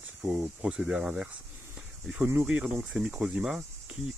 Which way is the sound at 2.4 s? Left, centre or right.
Centre.